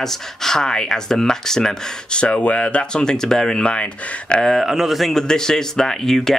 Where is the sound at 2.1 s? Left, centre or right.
Left.